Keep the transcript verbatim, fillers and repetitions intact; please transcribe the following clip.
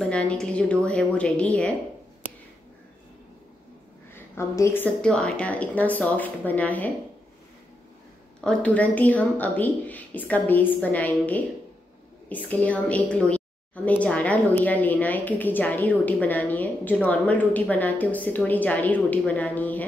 बनाने के लिए जो डो है वो रेडी है। आप देख सकते हो आटा इतना सॉफ्ट बना है। और तुरंत ही हम अभी इसका बेस बनाएंगे। इसके लिए हम एक लोई, हमें जाड़ा लोइया लेना है क्योंकि जाड़ी रोटी बनानी है। जो नॉर्मल रोटी बनाते हैं उससे थोड़ी जाड़ी रोटी बनानी है।